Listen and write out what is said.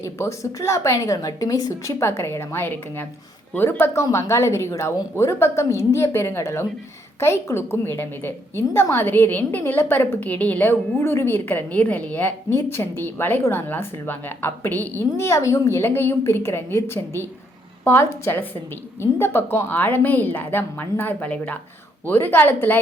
இப்போ சுற்றுலா பயணிகள் மட்டுமே சுற்றி பார்க்குற இடமா இருக்குங்க. ஒரு பக்கம் வங்காள விரிகுடாவும் ஒரு பக்கம் இந்திய பெருங்கடலும் கை குலுக்கும் இடம் இது. இந்த மாதிரி ரெண்டு நிலப்பரப்புக்கு இடையில ஊடுருவி இருக்கிற நீர்நிலையை நீர்ச்சந்தி, வளைகுடான்லாம் சொல்லுவாங்க. அப்படி இந்தியாவையும் இலங்கையும் பிரிக்கிற நீர்ச்சந்தி பால்க் ஜலசந்தி. இந்த பக்கம் ஆழமே இல்லாத மன்னார் வளைகுடா. ஒரு காலத்தில்